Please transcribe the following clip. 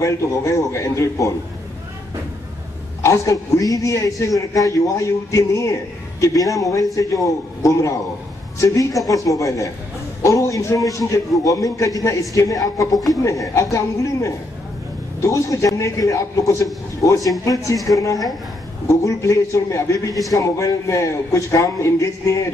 Mobile तो होगा ही होगा, एंड्रॉइड फोन। आजकल कोई भी ऐसे लड़का, युवा युवती नहीं है कि बिना मोबाइल से जो घूम रहा हो, सभी का पास मोबाइल है। और वो इंफॉर्मेशन जो गवर्नमेंट का जितना स्कीम है आपका पॉकेट में है, आपका अंगुली में है। तो उसको जानने के लिए आप लोग को सिर्फ वो सिंपल चीज करना है, Google Play Store में अभी भी जिसका मोबाइल में कुछ काम एंगेज नहीं है,